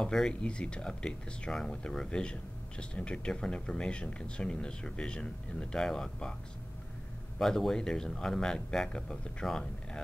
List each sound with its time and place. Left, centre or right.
0.0 s speech: centre
7.3 s speech: centre